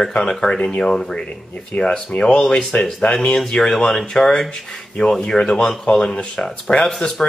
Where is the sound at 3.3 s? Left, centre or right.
Centre.